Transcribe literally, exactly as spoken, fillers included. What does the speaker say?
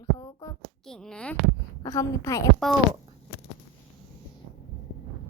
เขาก็เก่งนะเพราะเขามี pineapple.